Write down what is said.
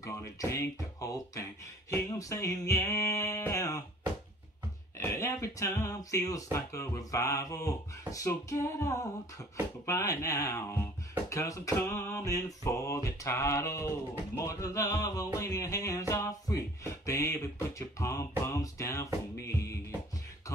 Gonna drink the whole thing. Hear 'em saying yeah. Every time feels like a revival. So get up right now, 'cause I'm coming for the title. More than love when your hands are free. Baby, put your pom-poms down for me.